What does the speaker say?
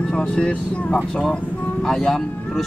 Sosis, bakso, ayam, terus.